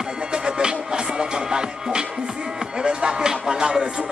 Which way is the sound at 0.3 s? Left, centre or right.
Right.